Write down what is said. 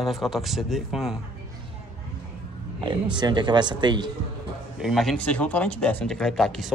Vai ficar o toque CD com a... Aí eu não sei onde é que vai essa TI. Eu imagino que seja outra lente dessa. Onde é que vai estar aqui? Só.